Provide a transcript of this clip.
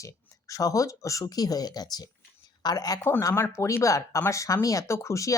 সহজ ও সুখী হয়ে গেছে। আর এখন আমার পরিবার, আমার স্বামী এত খুশি।